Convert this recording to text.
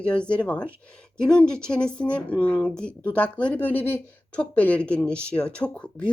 Gözleri var. Gülünce çenesini, dudakları böyle bir çok belirginleşiyor. Çok büyük.